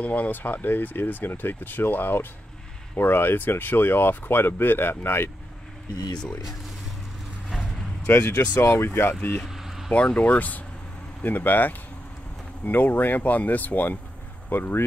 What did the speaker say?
Them on those hot days, it is going to take the chill out, or it's going to chill you off quite a bit at night easily. So as you just saw, we've got the barn doors in the back. No ramp on this one, but